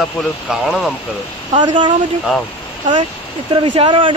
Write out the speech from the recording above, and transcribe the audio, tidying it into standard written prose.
പോലും കാണാം നമുക്കത്. അത് കാണാൻ പറ്റും. അതെ, ഇത്ര വിശാലമായിട്ട്.